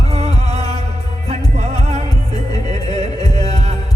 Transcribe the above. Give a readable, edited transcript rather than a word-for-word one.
งคันฟองเสือ